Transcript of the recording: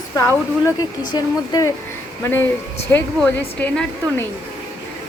স্প্রাউটগুলোকে কিসের মধ্যে মানে ছেঁকবো, যে স্ট্রেনার তো নেই।